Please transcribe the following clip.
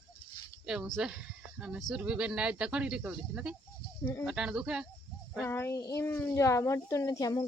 એવું છે. અને સુરભીબેન ને આજ તો ઘણી રિકવરી છે, નથી? અટાણ દુખે? હા, એમ જો આ મળતું નથી, અમુક.